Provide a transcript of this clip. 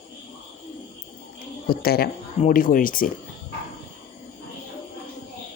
ഉത്തരം മുടികൊഴിച്ചിൽ.